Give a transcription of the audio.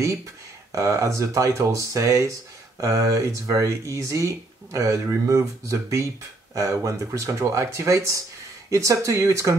Beep. As the title says, it's very easy. Remove the beep when the cruise control activates. It's up to you. It's